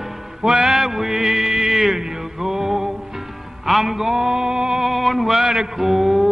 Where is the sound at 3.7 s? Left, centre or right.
Centre; by 4.8 s right.